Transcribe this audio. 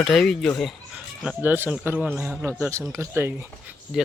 આવી ગયો છે, દર્શન કરવાના. હાલો દર્શન કરતા આવી.